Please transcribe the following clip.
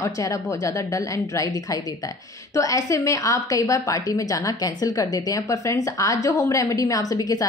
और चेहरा बहुत ज़्यादा dull and dry दिखाई देता है। तो ऐसे में आप कई बार पार्टी में जाना कैंसिल कर देते हैं। पर फ्रेंड्स, आज जो होम रेमेडी मैं आप सभी के साथ